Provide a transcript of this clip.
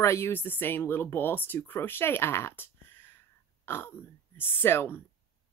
I use the same little balls to crochet a hat. So